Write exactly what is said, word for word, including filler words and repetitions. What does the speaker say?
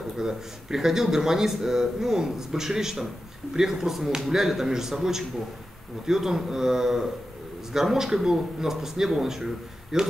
Когда приходил гармонист, э, ну, он с Большеречья там приехал, просто мы вот гуляли, там между собойчик был. Вот, и вот он э, с гармошкой был, у нас просто не было ничего. И вот.